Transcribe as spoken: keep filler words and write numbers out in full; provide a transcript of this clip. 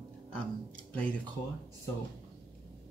Um, play the chord. So.